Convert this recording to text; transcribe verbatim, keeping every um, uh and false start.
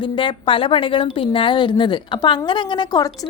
ഇതിന്റെ പല പണികളും പിന്നാലെ വരുന്നത്. അപ്പോൾ അങ്ങനെ അങ്ങനെ കുറച്ച്.